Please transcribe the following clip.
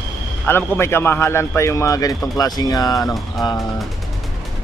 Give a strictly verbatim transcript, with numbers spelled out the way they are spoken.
Alam ko may kamahalan pa yung mga ganitong klaseng uh, ano, uh,